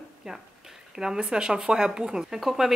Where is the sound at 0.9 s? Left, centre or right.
Centre.